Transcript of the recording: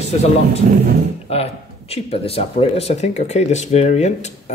This is a lot cheaper, this apparatus, I think. Okay, this variant.